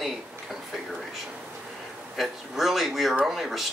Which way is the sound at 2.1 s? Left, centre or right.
Centre.